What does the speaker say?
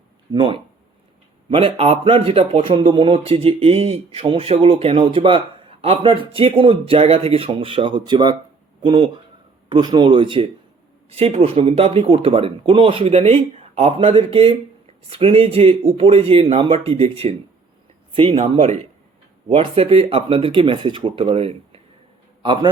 নয়। মানে আপনার যেটা পছন্দ মনে হচ্ছে যে এই সমস্যাগুলো কেন হচ্ছে, বা আপনার যে কোনো জায়গা থেকে সমস্যা হচ্ছে বা কোনো প্রশ্ন রয়েছে, সেই প্রশ্ন কিন্তু আপনি করতে পারেন, কোনো অসুবিধা নেই। আপনাদেরকে স্ক্রিনে যে উপরে যে নাম্বারটি দেখছেন, সেই নাম্বারে হোয়াটসঅ্যাপে আপনাদেরকে মেসেজ করতে পারেন। আপনার।